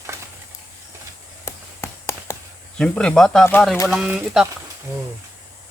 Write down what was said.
Siyempre, bata pare, walang itak. Oo.